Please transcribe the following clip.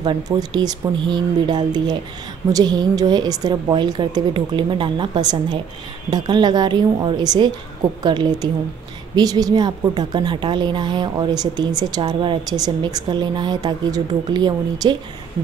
1/4 teaspoon हींग भी डाल दी है। मुझे हींग जो है इस तरह बॉईल करते हुए ढोकले में डालना पसंद है। ढक्कन लगा रही हूँ और इसे कुक कर लेती हूँ। बीच बीच में आपको ढक्कन हटा लेना है और इसे 3 से 4 बार अच्छे से मिक्स कर लेना है ताकि जो ढोकली है वो नीचे।